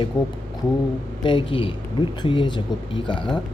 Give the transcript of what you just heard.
제곱 9 빼기 루트 2의 제곱 2가.